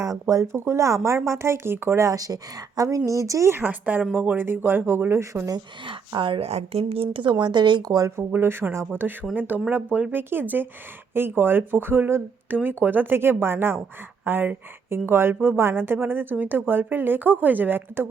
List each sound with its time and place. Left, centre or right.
0.0 s speech: right
2.0 s a woman's voice: right
6.1 s a woman's voice: right
8.3 s a woman's voice: right